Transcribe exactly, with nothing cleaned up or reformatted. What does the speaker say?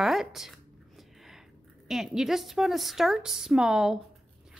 And you just wanna start small